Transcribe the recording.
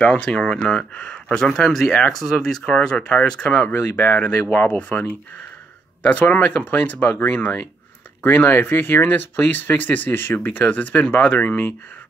Bouncing or whatnot. Or sometimes the axles of these cars or tires come out really bad and they wobble funny. That's one of my complaints about Greenlight. Greenlight, if you're hearing this, please fix this issue because it's been bothering me.